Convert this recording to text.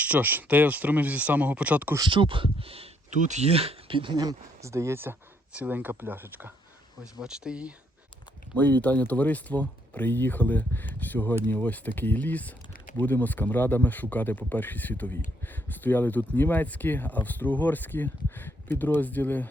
Що ж, де я встромив зі самого початку щуп, тут є під ним, здається, ціленька пляшечка. Ось бачите її. Мої вітання, товариство. Приїхали сьогодні в ось такий ліс. Будемо з камрадами шукати по Першій світовій. Стояли тут німецькі, австро-угорські підрозділи.